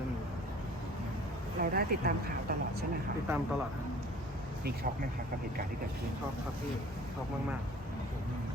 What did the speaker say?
เราได้ติดตามข่าวตลอดใช่ไหมคะ ติดตามตลอดครับ มีช็อกไหมคะกับเหตุการณ์ที่เกิดขึ้น ช็อกครับพี่ช็อกมากๆ